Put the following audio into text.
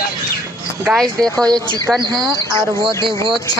Guys देखो ये chicken है और वो।